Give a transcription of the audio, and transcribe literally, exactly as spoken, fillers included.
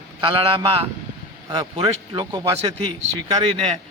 તાલાળામાં forest લોકો પાસેથી સ્વીકારીને.